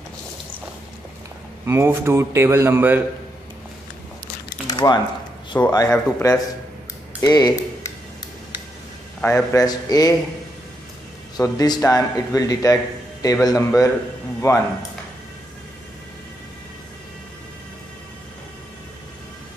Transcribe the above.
Move to table number 1. So I have to press A. I have pressed A. So this time it will detect table number 1.